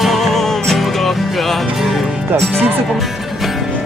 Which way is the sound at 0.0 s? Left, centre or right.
Centre.